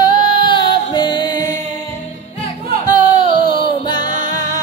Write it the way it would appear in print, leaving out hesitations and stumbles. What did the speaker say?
Me. Oh, my.